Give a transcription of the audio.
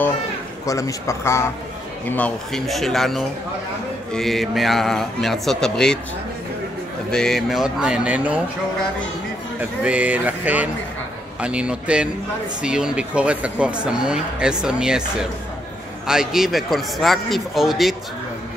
כל המשפחה עם האורחים שלנו מארצות הברית, ומאוד נהנינו, ולכן אני נותן ציון ביקורת לקוח סמוי 10 מ-10. I give a constructive audit.